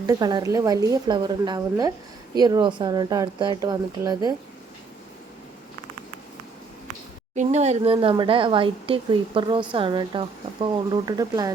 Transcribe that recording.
കളറിൽ വലിയ ഫ്ലവർ ഉണ്ടാവുന്ന ഈ ഒരു റോസാണ് കേട്ടോ അടുത്തതായിട്ട് വന്നിട്ടുള്ളത്. പിന്നെ വരുന്നത് നമ്മുടെ വൈറ്റ് ക്രീപ്പർ റോസാണ് കേട്ടോ. അപ്പോൾ on rooted plant.